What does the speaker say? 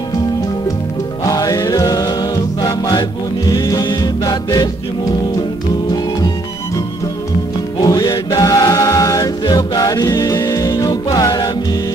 A herança mais bonita deste mundo foi herdar seu carinho para mim.